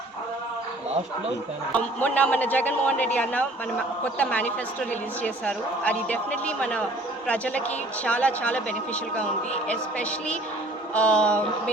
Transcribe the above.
లాస్ట్లో. మొన్న మన జగన్మోహన్ రెడ్డి అన్న మన కొత్త మేనిఫెస్టో రిలీజ్ చేశారు. అది డెఫినెట్లీ మన ప్రజలకి చాలా చాలా బెనిఫిషియల్గా ఉంది. ఎస్పెషలీ.